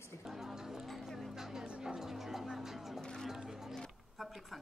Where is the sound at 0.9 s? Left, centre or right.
Centre.